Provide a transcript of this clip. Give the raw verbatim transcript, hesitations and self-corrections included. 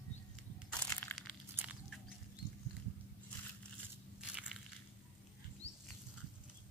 (no speech)